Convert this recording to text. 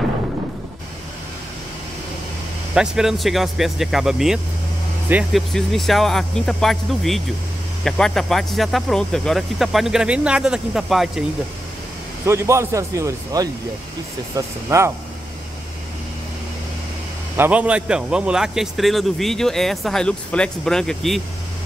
Tá esperando chegar umas peças de acabamento, certo? Eu preciso iniciar a quinta parte do vídeo, que a quarta parte já tá pronta. Agora a quinta parte, não gravei nada da quinta parte ainda. Show de bola, senhoras e senhores. Olha que sensacional. Mas vamos lá então, vamos lá, que a estrela do vídeo é essa Hilux Flex branca aqui.